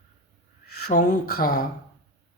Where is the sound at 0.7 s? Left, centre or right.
Left.